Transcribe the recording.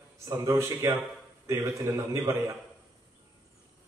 സന്തോഷിക്കാം, ദൈവത്തിന് നന്ദി പറയാം.